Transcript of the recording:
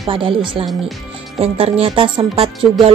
Padal Islami, yang ternyata sempat juga